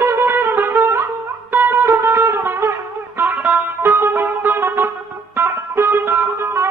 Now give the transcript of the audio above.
(no speech)